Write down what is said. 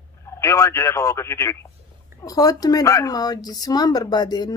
Deemaan jiree fa'aa akkasiiti miti. Hoottu mee dhufuma hojii sumaan barbaade.